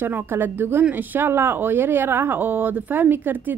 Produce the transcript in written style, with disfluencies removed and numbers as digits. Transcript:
Oo kala duwan, insha Allah, oo yaryar ah oo fahmi kartid.